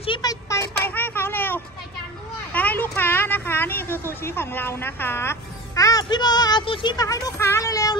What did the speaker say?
ชิไปให้เขาเร็ว ใส่จานด้วย ไปให้ลูกค้านะคะ นี่คือซูชิของเรานะคะอ้าวพี่โบเอาซูชิไปให้ลูกค้าเร็วๆ。